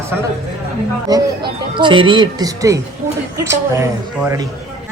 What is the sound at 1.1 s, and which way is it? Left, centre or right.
Speech, centre.